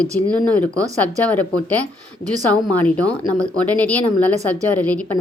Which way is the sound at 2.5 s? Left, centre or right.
Centre.